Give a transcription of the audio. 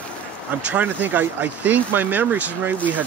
I'm trying to think, I think my memory is right, we had